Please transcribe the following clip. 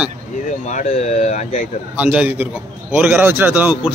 இது மாடு 5000 இருக்கும். 5000 இருக்கும். ஒரு கரை வச்சு அடுத்த.